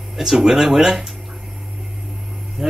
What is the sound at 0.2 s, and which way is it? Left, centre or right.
Speech, centre.